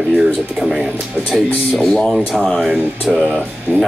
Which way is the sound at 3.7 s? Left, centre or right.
Right.